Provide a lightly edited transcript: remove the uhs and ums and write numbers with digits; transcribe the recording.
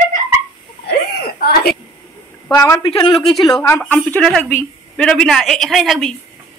ও আমার পিছনে লুকিয়েছিল। আমার পিছনে থাকবি, বেরোবি না, এখানেই থাকবি।